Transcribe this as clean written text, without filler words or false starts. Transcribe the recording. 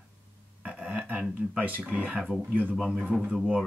And basically you're the one with all the